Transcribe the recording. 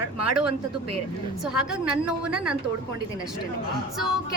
ಮಾಡುವಂಥದ್ದು ಬೇರೆ. ಸೊ ಹಾಗಾಗಿ ನನ್ನ ನೋವನ್ನ ನಾನು ತೋಡ್ಕೊಂಡಿದ್ದೀನಿ ಅಷ್ಟೇ. ಸೊ.